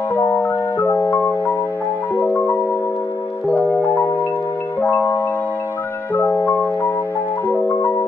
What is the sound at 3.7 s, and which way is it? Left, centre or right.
Music, left.